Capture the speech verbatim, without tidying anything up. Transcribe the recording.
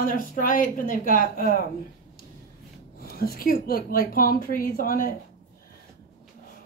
They're striped and they've got um, this cute look like palm trees on it.